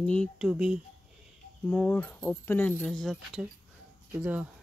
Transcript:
Need to be more open and receptive to the